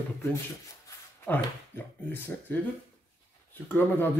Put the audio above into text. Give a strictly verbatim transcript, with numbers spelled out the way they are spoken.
Op een puntje. Ah ja, hier, zie je het? Ze komen dat.